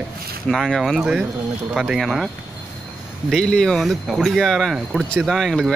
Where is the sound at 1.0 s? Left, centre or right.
Centre.